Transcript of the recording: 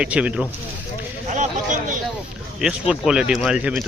છે મિત્રો, export quality માલ છે મિત્રો.